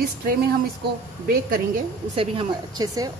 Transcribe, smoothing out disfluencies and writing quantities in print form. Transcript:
इस ट्रे में हम इसको बेक करेंगे उसे भी हम अच्छे से।